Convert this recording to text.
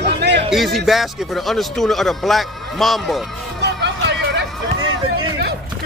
Easy basket for the understudent of the Black Mamba.